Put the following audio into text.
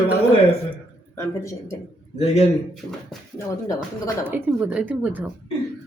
পাগল হয়ে গেছে। আমি খেতে চাই। যাই আমি। যাবো, তুমি যাবো, তুমি দোকান যাবো। এই তুমি কোথাও, এই তুমি কোথাও।